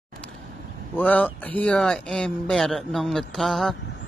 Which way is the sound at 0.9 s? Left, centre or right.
Centre.